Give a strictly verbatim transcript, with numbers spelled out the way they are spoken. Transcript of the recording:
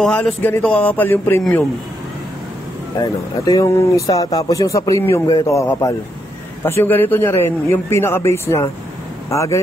Halos ganito kakapal yung premium. Ayan o. Ito yung isa, tapos yung sa premium ganito kakapal. Tapos yung ganito niya rin, yung pinaka-base niya, ah, ganito.